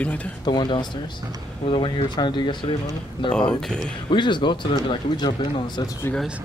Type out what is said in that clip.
Right there? The one downstairs. Or the one you were trying to do yesterday, bro. Oh, okay. We just go up to them and be like, can we jump in on the sets with you guys?